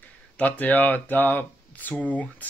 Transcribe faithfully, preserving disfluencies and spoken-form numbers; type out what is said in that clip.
Dass der da zu